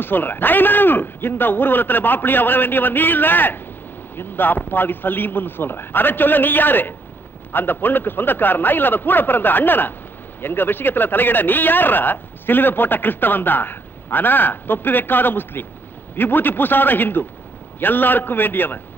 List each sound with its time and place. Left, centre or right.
0.0 s speech: left